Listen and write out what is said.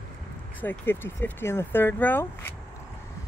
Looks like 50-50 in the third row.